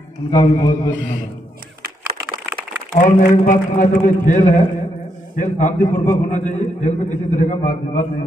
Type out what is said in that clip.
उनका भी बहुत बहुत धन्यवाद। और मैं एक बात कहना चाहूँगा, खेल है, खेल शांतिपूर्वक होना चाहिए, खेल में किसी तरह का वाद विवाद नहीं।